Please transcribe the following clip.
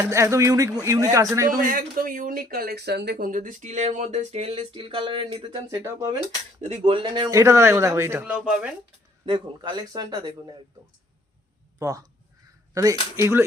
একদম unique unique আছে না একদম? একদম ইউনিক কালেকশন। দেখুন, যদি স্টিলের মধ্যে স্টেনলেস স্টিল কালারের নিতে চান সেটাও পাবেন, যদি গোল্ডেনের মধ্যে এটা দাদা একবার দেখাবো, এটা। সেগুলোও পাবেন। দেখুন কালেকশনটা দেখুন একদম। বাহ, তাহলে এগুলো।